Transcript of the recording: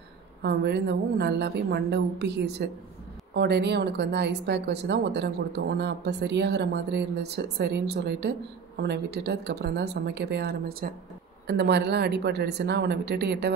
அவன் விழுந்தவும் நல்லாவே மண்டை உப்பிக்கிச்சு. உடனே அவனுக்கு வந்து ஐஸ் பேக் வச்சு தான் ஒத்தடம் கொடுத்தோம். ஆனால் அப்போ சரியாகிற மாதிரி இருந்துச்சு. சரின்னு சொல்லிட்டு அவனை விட்டுட்டு அதுக்கப்புறம் தான் சமைக்கவே ஆரம்பித்தேன். இந்த மாதிரிலாம் அடிபட்டுடுச்சுன்னா அவனை விட்டுட்டு எட்ட.